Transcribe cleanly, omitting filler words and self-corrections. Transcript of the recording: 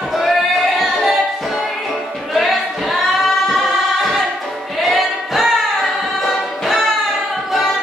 Well, let's see, last night, and the.